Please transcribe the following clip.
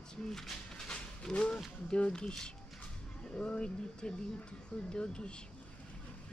Oh, doggish. Oh, little beautiful doggish.